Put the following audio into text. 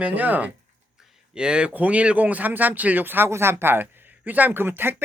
면요. 예, 010-3376-4938. 회장님, 그러면 택배.